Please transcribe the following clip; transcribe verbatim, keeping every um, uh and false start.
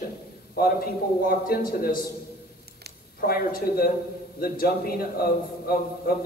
A lot of people walked into this prior to the, the dumping of, of, of